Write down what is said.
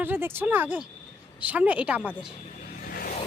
দেখছো না আগে সামনে, এটা আমাদের।